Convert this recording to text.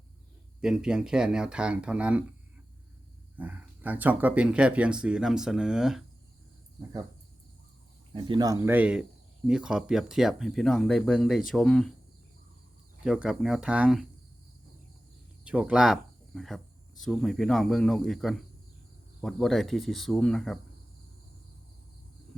เป็นเพียงแค่แนวทางเท่านั้น ทางช่องก็เป็นแค่เพียงสื่อนำเสนอ นะครับ ให้พี่น้องได้มีขอเปรียบเทียบให้พี่น้องได้เบิ่งได้ชม เกี่ยวกับแนวทาง โชคลาภนะครับซูมให้พี่น้องเบิ่งนกอีกก่อน อดบ่ได้ที่สิซูมนะครับ